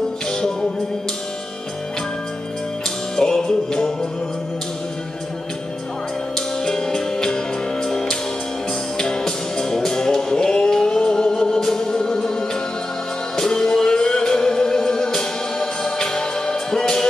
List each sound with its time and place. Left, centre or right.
0.3 s music: centre
3.2 s music: centre
6.3 s music: centre